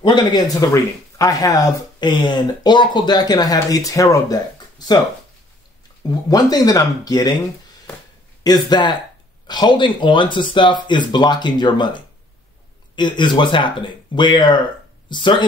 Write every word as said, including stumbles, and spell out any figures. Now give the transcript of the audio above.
We're gonna get into the reading. I have an oracle deck and I have a tarot deck. So one thing that I'm getting is that holding on to stuff is blocking your money, is what's happening. Where certain